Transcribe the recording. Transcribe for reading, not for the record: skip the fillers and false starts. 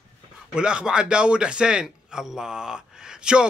والأخ بعد داوود حسين. الله، شوف.